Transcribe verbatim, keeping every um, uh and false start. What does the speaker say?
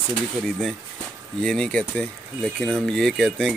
से भी ख़रीदें, ये नहीं कहते, लेकिन हम ये कहते हैं।